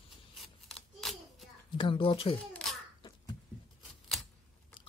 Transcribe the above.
你看多脆。